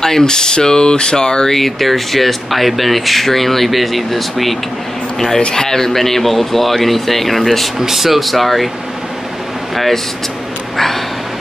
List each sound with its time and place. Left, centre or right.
0.0 s speech: centre
1.5 s speech: centre
5.5 s speech: centre
7.8 s speech: centre